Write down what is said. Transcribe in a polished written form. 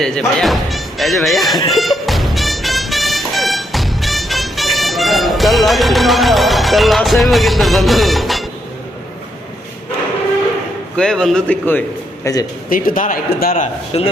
এই যে ভাইয়া, এই যে ভাইয়া, তোর লস হইব কিন্তু বন্ধু। কই বন্ধু তুই কই? এই যে তুই একটু দাঁড়া, একটু দাঁড়া, সুন্দর।